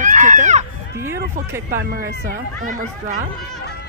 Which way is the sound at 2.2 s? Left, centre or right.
Right.